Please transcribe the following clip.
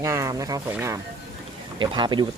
งามนะครับ สวยงาม เดี๋ยวพาไปดู